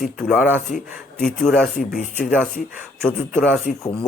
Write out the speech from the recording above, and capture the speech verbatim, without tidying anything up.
তুলা রাশি, তৃতীয় রাশি বৃশ্চিক রাশি, চতুর্থ রাশি কুম্ভ।